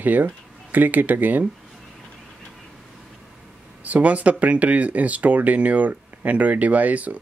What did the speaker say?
Here, click it again. So once the printer is installed in your Android device,